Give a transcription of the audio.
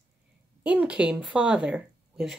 In came father with